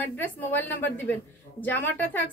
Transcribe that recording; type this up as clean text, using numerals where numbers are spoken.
Address, mobile number দিবেন। জামাটা থাকছে।